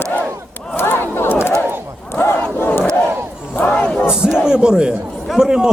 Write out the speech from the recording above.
Ці вибори перемогли.